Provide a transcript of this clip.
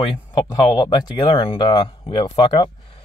We pop the whole lot back together and we have a fuck up.